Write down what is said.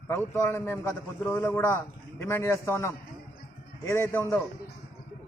ప్రభుత్వాలను మేము గత కొద్ది రోజుల్లో కూడా డిమాండ్ చేస్తూ ఉన్నాం. ఏదైతే ఉందో.